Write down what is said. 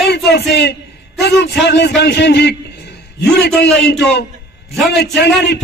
ཙོགས་སེ་ཀ་ཟུག་ཕྱག་ལས་གང་ཤེས་ཅིག་ཡུལ་ལི་དོན་ལ་ཡིན་འགྲོ། རང་གི་ཅ་ན་རི།